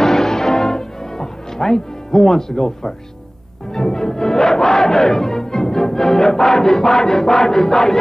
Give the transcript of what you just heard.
All right. Who wants to go first? They're partners! They're partners, partners, partners, partners.